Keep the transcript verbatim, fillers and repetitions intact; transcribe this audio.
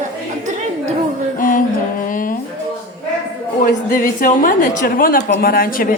А три других. Угу. Ось, дивіться, у мене червоно-помаранчеві.